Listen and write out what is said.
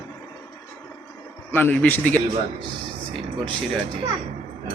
মানুষ বেশি দিকে। সিলভার সিরাজি।